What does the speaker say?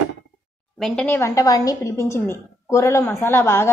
వెంటనే వంటవాడిని పిలిపించింది. కూరలో మసాలా బాగా.